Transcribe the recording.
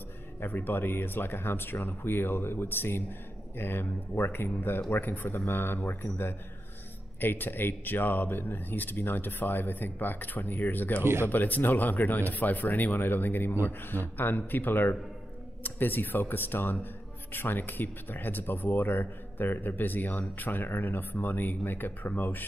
Everybody is like a hamster on a wheel, it would seem, working for the man, working the 8 to 8 job. It used to be 9 to 5, I think, back 20 years ago, but it's no longer 9 to 5 for anyone, I don't think, anymore. No. And people are busy focused on trying to keep their heads above water. They're busy on trying to earn enough money, make a promotion.